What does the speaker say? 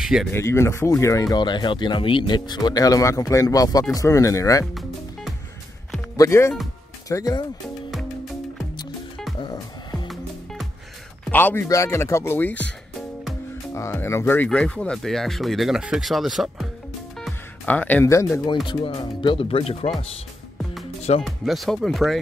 Shit, even the food here ain't all that healthy and I'm eating it. So what the hell am I complaining about fucking swimming in it, right? But yeah, check it out. I'll be back in a couple of weeks. And I'm very grateful that they're going to fix all this up. And then they're going to build a bridge across. So let's hope and pray.